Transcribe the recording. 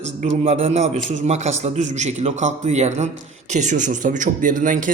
Durumlarda ne yapıyorsunuz? Makasla düz bir şekilde o kalktığı yerden kesiyorsunuz. Tabii çok derinden kes.